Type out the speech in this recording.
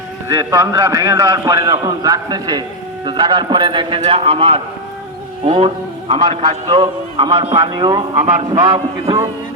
যে তন্দ্রা ভেঙে দেওয়ার পরে যখন জাগছে সে, তো জাগার পরে দেখে যে আমার উট, আমার খাদ্য, আমার পানীয়, আমার সব কিছু।